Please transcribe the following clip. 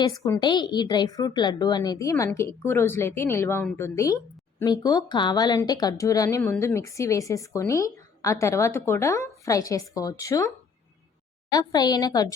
చేసుకుంటే ఈ dry fruit laddu అనేది మనకి ఎక్కువ రోజులైతే నిల్వ ఉంటుంది. మీకు కావాలంటే ఖర్జూరాన్ని ముందు మిక్సీ వేసేసుకొని ఆ తర్వాత కూడా ఫ్రై చేసుకోవచ్చు. ఫ్రై అయిన ఖర్జూర.